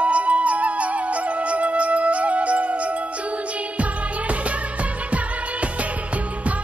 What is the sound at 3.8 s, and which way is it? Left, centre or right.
Music, right.